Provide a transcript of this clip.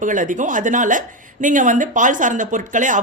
அதிகம். அதனால நீங்கள் வந்து பால் சார்ந்த பொருட்களை